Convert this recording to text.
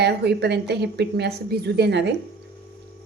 तयार होईपर्यंत हे पीठ मी असं भिजू देणार आहे.